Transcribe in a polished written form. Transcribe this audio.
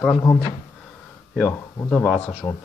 Drankommt. Ja, und dann war es das schon.